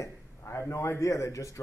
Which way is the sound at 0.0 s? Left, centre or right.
Left.